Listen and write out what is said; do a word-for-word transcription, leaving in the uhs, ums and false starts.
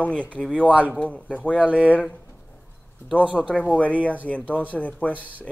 Y escribió algo. Les voy a leer dos o tres boberías y entonces después.